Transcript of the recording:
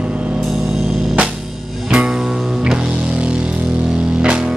(no speech)